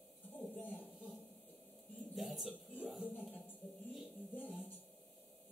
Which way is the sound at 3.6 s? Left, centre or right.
Centre.